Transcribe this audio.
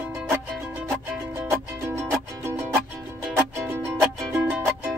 (no speech)